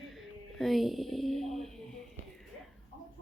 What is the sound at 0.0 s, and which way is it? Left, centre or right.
Speech, centre.